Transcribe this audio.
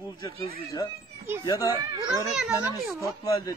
Bulacak hızlıca. Ya da öğretmenimiz toplu halde.